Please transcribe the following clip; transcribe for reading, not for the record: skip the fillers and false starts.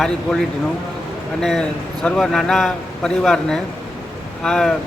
સારી ક્વોલિટીનું અને સર્વ નાના પરિવારને આ.